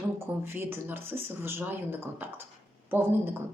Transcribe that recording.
Від нарциса вважаю неконтакт. Повний неконтакт.